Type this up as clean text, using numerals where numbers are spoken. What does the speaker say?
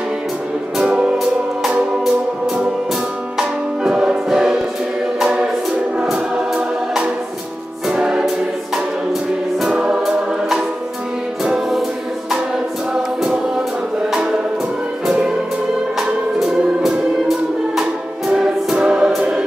Would go. But then to their surprise, sadness filled his eyes. He told his friends how one of them would heal him and suddenly.